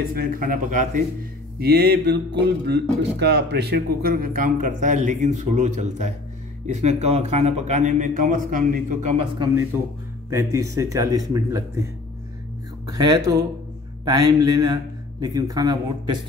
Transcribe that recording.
इसमें खाना पकाते हैं। ये बिल्कुल उसका प्रेशर कुकर का काम करता है, लेकिन स्लो चलता है। इसमें खाना पकाने में कम अज़ कम नहीं तो 35 से 40 मिनट लगते हैं। है तो टाइम लेना, लेकिन खाना बहुत टेस्टी।